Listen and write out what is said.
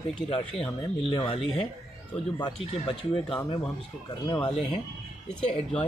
की राशि हमें मिलने वाली है। तो जो बाकी के बचे हुए काम हैं वो हम इसको करने वाले हैं। इसे एडजॉइन।